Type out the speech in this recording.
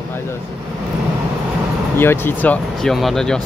拍摄是1272，基隆发就。